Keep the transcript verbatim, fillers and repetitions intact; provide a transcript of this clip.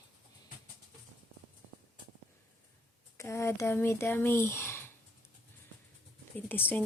Kadami-dami. twenty.